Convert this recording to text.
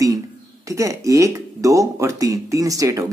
3, ठीक है, 1, 2 और 3, 3 स्टेट हो गए।